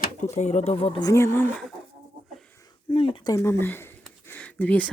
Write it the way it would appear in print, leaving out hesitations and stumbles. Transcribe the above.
Tutaj rodowodów nie mam. No i tutaj mamy dwie.